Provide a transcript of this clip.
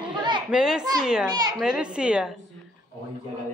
Merecia, merecia.